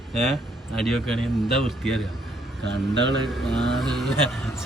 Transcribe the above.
അടിയൊക്കെ ആണെങ്കിൽ എന്താ വൃത്തി അറിയാം. കണ്ടവള് നല്ല.